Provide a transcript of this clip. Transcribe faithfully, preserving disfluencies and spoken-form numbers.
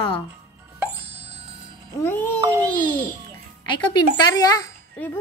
Wih. Aiko pintar ya. Ibu.